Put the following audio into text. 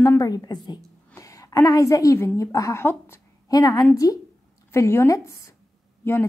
Number يبقى إزاي؟ أنا عايزاه even، يبقى هحط هنا عندي في ال units.